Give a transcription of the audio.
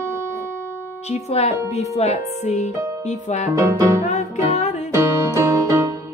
G flat, B flat, C, E flat. I've got it.